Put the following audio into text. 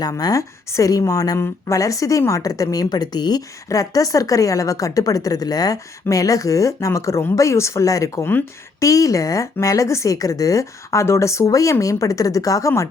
இல்லாமல் செரிமானம், வளர்சிதை மாற்றத்தை மேம்படுத்தி இரத்த சர்க்கரை அளவை கட்டுப்படுத்துறதுல மிளகு நமக்கு ரொம்ப யூஸ்ஃபுல்லாக இருக்கும். டீயில் மிளகு சேர்க்கறது அதோட சுவையை மேம்படுத்துறதுக்காக.